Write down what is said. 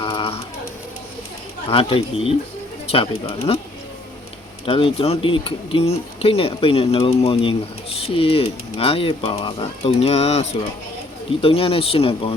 5ထိပ်ပြီးချပေးသွားတယ်နော်ဒါဆိုရင်ကျွန်တော်ဒီထိပ်နဲ့အပိတ်နဲ့နှစ်လုံးပေါင်းခြင်းက8 5ရဲ့ပါဝါက3ညဆိုတော့ဒီ3ညနဲ့8နဲ့ပေါင်း။